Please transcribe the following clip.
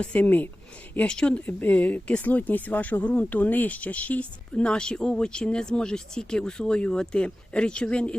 7. Якщо кислотність вашого ґрунту нижче 6, наші овочі не зможуть стільки усвоювати речовин.